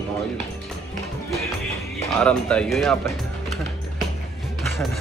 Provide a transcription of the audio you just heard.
आराम था यहाँ पे।